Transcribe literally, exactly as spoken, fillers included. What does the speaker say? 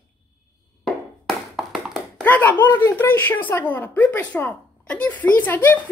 Cada bola tem três chances agora, viu, pessoal? É difícil, é difícil.